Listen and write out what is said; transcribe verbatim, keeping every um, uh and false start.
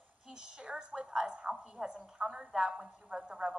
He shares with us how he has encountered that when he wrote the Revelation.